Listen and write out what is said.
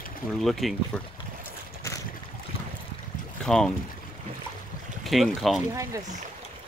We're looking for Kong. King Kong. Behind us.